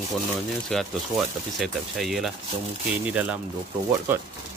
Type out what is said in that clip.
Kononnya 100 watt, tapi saya tak percayalah. So mungkin ini dalam 20 watt kot.